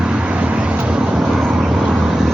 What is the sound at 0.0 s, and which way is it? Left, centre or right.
Vehicle, centre.